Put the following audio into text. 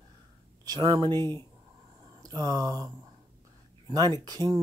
Germany, United Kingdom.